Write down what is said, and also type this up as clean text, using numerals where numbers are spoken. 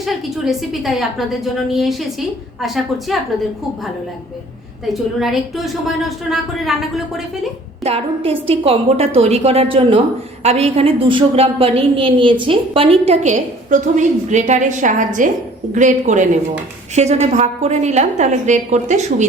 কিছু রেসিপি তাই আপনাদের জন্য নিয়ে এসেছি, আশা করছি আপনাদের খুব ভালো লাগবে। তাই চলুন আর একটু সময় নষ্ট না করে রান্নাগুলো করে ফেলি। দারুণ টেস্টি কম্বোটা তৈরি করার জন্য আমি এখানে 200 গ্রাম পনির নিয়ে নিয়েছি। পনিরটাকে প্রথমেই গ্রেটারের সাহায্যে গ্রেট করে নেব, সেজন্য ভাগ করে নিলাম, তাহলে গ্রেট করতে সুবিধা।